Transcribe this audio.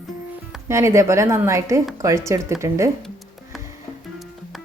ഞാൻ ഇതേപോലെ നന്നായിട്ട് കുഴച്ചെടുത്തിട്ടുണ്ട്.